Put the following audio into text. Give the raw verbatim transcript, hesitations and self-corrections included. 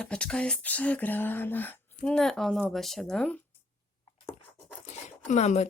Czapeczka jest przegrana. Neonowe siedem. Mamy.